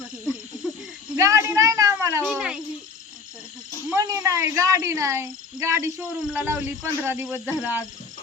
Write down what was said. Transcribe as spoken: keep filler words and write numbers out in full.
गाडी नाही ना आम्हाला हो. मनी नाही, गाडी नाही. गाडी शोरूमला लावली, पंधरा दिवस झाला आज.